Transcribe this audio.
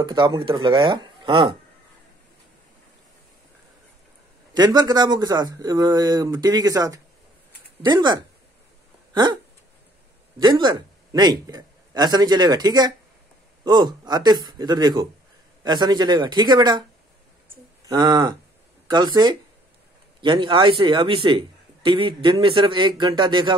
किताबों की तरफ लगाया। हाँ, दिन भर किताबों के साथ, टीवी के साथ, दिन भर। हाँ, दिन भर नहीं, ऐसा नहीं चलेगा, ठीक है? ओह आतिफ, इधर देखो, ऐसा नहीं चलेगा, ठीक है बेटा? हाँ, कल से यानी आज से, अभी से टीवी दिन में सिर्फ 1 घंटा देखा।